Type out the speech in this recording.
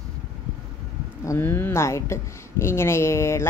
നന്നായിട്ട് ഇങ്ങനെ.